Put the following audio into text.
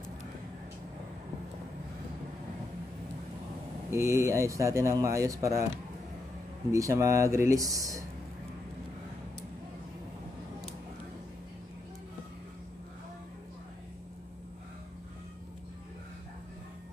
Iayos natin ng maayos para hindi siya mag-release.